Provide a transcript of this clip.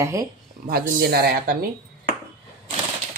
आहे, भाजून घेणार आहे आता मी.